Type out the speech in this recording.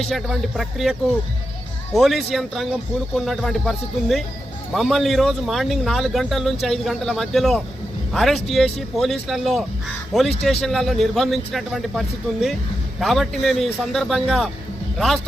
చేసేటువంటి ప్రక్రియకు పోలీస్ యంత్రాంగం పూనుకున్నటువంటి పరిస్థితి ఉంది. మమ్మల్ని ఈరోజు మార్నింగ్ 4 గంటల నుంచి 5 గంటల మధ్యలో అరెస్ట్ చేసి పోలీస్ స్టేషన్లలో నిర్బంధించినటువంటి పరిస్థితి ఉంది. కాబట్టి మేము ఈ సందర్భంగా రాష్ట్ర